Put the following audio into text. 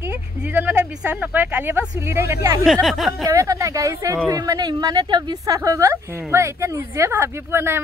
যিজন মানে বিশ্বাস নকৰে, কালিৰ পৰা চুলি দাড়ি কাটি আহি পেলাই প্ৰথম তেওঁৱে নাই গাড়ী চাড়ী ধুই মানে ইমানে তেওঁ বিশ্বাস হৈ গ'ল, মই এতিয়া নিজে ভাবি পোৱা নাই।